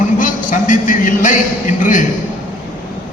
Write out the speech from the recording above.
முன்பு சந்தித்து இல்லை என்று.